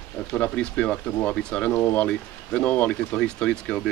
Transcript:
Ktorá prispieva k tomu, aby sa renovovali tieto historické objekty.